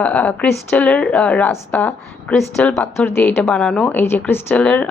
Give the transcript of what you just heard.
ক্রিস্টালের রাস্তা, ক্রিস্টাল পাথর দিয়ে এটা বানানো। এই যে ক্রিস্টালের।